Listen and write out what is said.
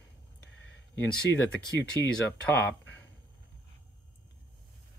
You can see that the QTs up top.